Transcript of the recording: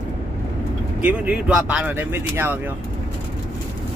က့ၤမ့ၢ်ဒ်ဒွးပာ်နီၤ တဲမ့ၢ်သ့ၣ်ညါဘၣ်မ့ၢ်